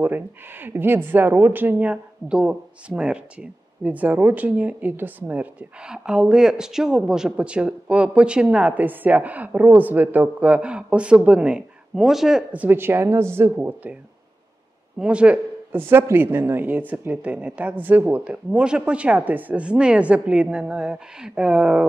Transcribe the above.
Від зародження до смерті. Від зародження і до смерті. Але з чого може починатися розвиток особини? Може, звичайно, з зиготи. Може, з заплідненої яйцеклітини, так, з зиготи. Може початись з незаплідненої.